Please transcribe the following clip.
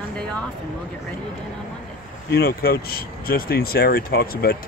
Sunday off, and we'll get ready again on Monday. You know, Coach Justine Sowry talks about